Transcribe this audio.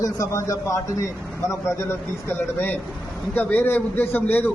సమాజ పార్టీని మనం ప్రజల్లోకి తీసుకెళ్లడమే, ఇంకా వేరే ఉద్దేశం లేదు.